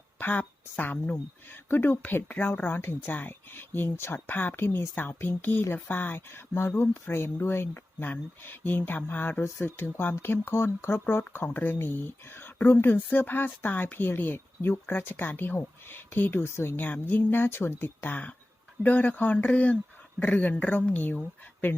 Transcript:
ภาพสามหนุ่ม ก็ดูเผ็ดเร่าร้อนถึงใจ ยิ่งช็อตภาพที่มีสาวพิงกี้และฝ้ายมาร่วมเฟรมด้วยนั้น ยิ่งทำให้รู้สึกถึงความเข้มข้นครบรสของเรื่องนี้ รวมถึงเสื้อผ้าสไตล์พีเรียดยุครัชกาลที่ 6 ที่ดูสวยงามยิ่งน่าชวนติดตาม โดยละครเรื่องเรือนร่มงิ้วเป็น